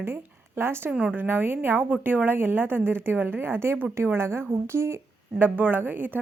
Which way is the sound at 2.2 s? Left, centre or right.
Right.